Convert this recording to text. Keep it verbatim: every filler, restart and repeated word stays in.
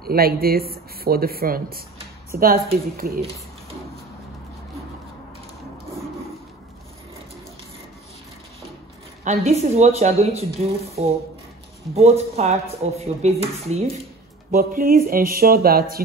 like this for the front. So that's basically it. And this is what you are going to do for both parts of your basic sleeve, but please ensure that you